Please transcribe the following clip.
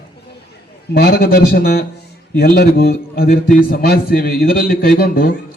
ಮಾರ್ಗದರ್ಶನ ಎಲ್ಲರಿಗೂ, ಅದೇ ರೀತಿ ಸಮಾಜ ಸೇವೆ ಇದರಲ್ಲಿ ಕೈಗೊಂಡು.